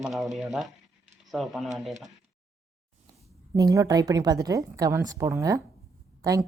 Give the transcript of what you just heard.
மிளகாவோட serve பண்ண வேண்டியது தான். நீங்களும் ட்ரை பண்ணி பார்த்துட்டு கமெண்ட்ஸ் போடுங்க. Thank.